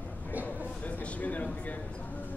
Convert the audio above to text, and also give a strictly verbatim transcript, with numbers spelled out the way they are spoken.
大輔、締め狙ってけ。